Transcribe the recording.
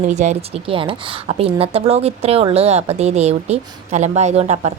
വിചാരിച്ചിരിക്കുകയാണ്. അപ്പോൾ ഇന്നത്തെ വ്ളോഗ് ഇത്രയേ ഉള്ളൂ. അപ്പോൾ ദേവുട്ടി അലമ്പായതുകൊണ്ട് അപ്പുറത്ത്.